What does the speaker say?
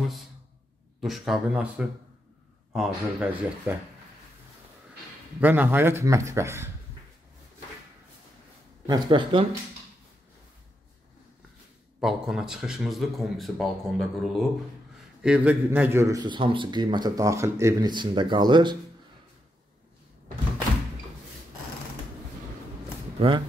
Duş kabinası hazır vəziyyətdə. Və nəhayət mətbəx. Mətbəxdən balkona çıxışımızdır. Kombisi balkonda qurulub. Evdə nə görürsünüz, hamısı qiymətə daxil evin içində qalır. Və